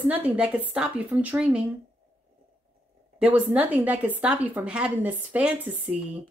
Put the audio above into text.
Nothing that could stop you from dreaming. There was nothing that could stop you from having this fantasy.